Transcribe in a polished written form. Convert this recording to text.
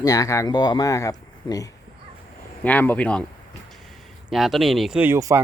หญ้าข้างบ่อมาครับ นี่ งามบ่พี่น้อง หญ้าตัวนี้นี่คืออยู่ฝั่ง